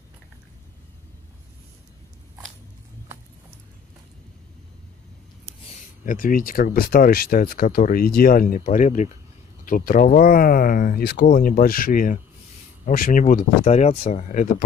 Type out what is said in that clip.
Это, видите, как бы старый считается, который идеальный поребрик. Тут трава, и сколы небольшие. В общем, не буду повторяться. Это